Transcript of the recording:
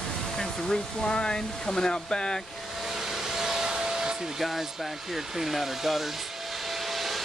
There's the roof line coming out back. You see the guys back here cleaning out our gutters.